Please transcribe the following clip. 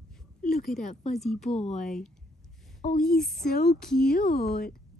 Look at that fuzzy boy. Oh, he's so cute.